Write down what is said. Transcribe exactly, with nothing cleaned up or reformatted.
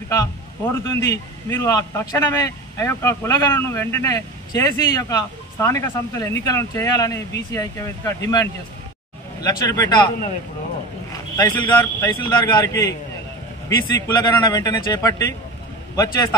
కోరుతుంది. మీరు ఆ తక్షణమే ఆ యొక్క కులగణను వెంటనే చేసి ఈ యొక్క స్థానిక సంస్థల ఎన్నికలను చేయాలని బీసీ ఐక్యవేదిక డిమాండ్ చేస్తుంది. లక్షెట్టిపేట తహసీల్దార్ తహసీల్దార్ గారికి బీసీ కులగణన వెంటనే చేపట్టి వచ్చే.